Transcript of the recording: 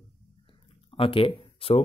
Okay, so